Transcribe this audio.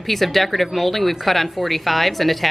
Piece of decorative molding we've cut on 45s and attached.